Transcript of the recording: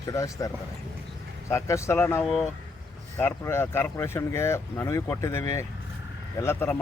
ಚುಡಾಯಿಸ್ತಾ ಇರ್ತಾರೆ. ಸಾಕಷ್ಟು ಸಲ ನಾವು ಕಾರ್ಪೊರೇಷನ್ಗೆ ಮನವಿ ಕೊಟ್ಟಿದ್ದೀವಿ, ಎಲ್ಲ ಥರ.